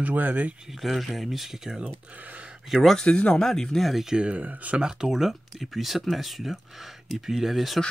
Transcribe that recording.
Jouer avec, là, je l'ai mis sur quelqu'un d'autre. Fait que Rocksteady normal, il venait avec ce marteau-là, et puis cette massue-là, et puis il avait ça.